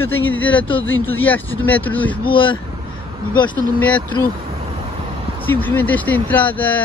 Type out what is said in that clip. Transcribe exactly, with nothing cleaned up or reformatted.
Eu tenho a dizer a todos os entusiastas do metro de Lisboa que gostam do metro, simplesmente esta entrada.